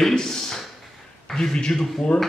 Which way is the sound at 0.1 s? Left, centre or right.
Centre.